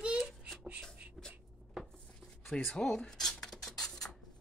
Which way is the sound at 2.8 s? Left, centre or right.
Centre.